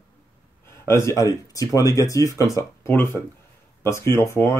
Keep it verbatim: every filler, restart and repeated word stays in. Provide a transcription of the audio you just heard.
Vas-y, allez, petit point négatif, comme ça, pour le fun. Parce qu'il en faut un.